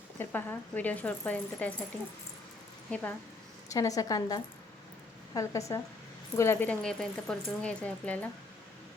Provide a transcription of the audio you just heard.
तर पहा व्हिडिओ शेवटपर्यंत त्यासाठी. हे पहा, छान असा कांदा हलकासा गुलाबी रंग येईपर्यंत परतून घ्यायचा आहे आपल्याला.